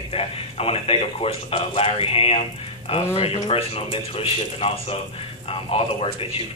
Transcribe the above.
That. I want to thank, of course, Larry Hamm for your personal mentorship and also all the work that you've